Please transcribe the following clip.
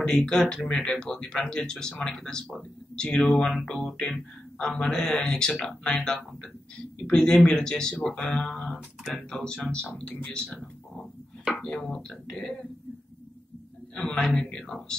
ఆటోమేటిక్గా టెర్మినేట్ అయిపోద్ది. ఇప్పుడు రన్ చేసి చూస్తే మనకి తెలిసిపోద్ది 0 1 2 10 మరి ఎక్సెట్రా 9 దాకా ఉంటుంది. ఇప్పుడు ఇదే మీరు చేసి ఒక 10,000 సంథింగ్ చేశారనుకో ఏమవుతుందంటే 9 ఇండియన్ వస్తుంది.